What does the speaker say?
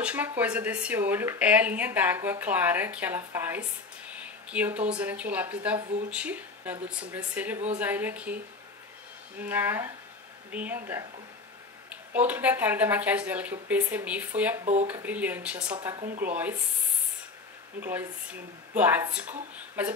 A última coisa desse olho é a linha d'água clara que ela faz, que eu tô usando aqui o lápis da Vult, da de sobrancelha, eu vou usar ele aqui na linha d'água. Outro detalhe da maquiagem dela que eu percebi foi a boca brilhante. Ela só tá com gloss, um glossinho básico, mas eu